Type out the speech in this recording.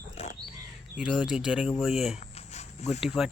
ఈరోజు జరగబోయే గొట్టిపాటి.